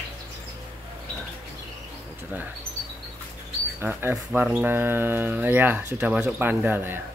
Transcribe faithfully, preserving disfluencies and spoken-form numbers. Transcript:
Nah, cerah. A F warna ya sudah masuk panda lah ya.